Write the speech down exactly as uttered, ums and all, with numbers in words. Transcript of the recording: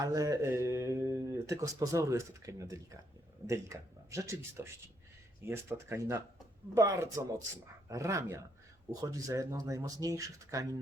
Ale yy, tylko z pozoru jest to tkanina delikatna. delikatna. W rzeczywistości jest to tkanina bardzo mocna. Ramia uchodzi za jedną z najmocniejszych tkanin.